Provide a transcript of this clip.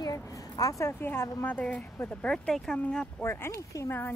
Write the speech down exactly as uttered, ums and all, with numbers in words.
Here. Also, if you have a mother with a birthday coming up or any female.